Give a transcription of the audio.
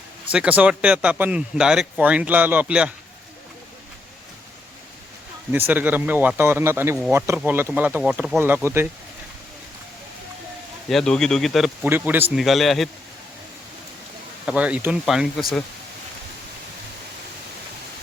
से कसं वाटतंय? आता आपण डायरेक्ट पॉईंटला आलो आपल्या निसर्गरम्य वातावरणात आणि वॉटरफॉलला. तुम्हाला आता वॉटरफॉल दाखवते. या दोघी दोघी तर पुढे पुढेच निघाले आहेत. हा बघा, इथून पाणी कसं.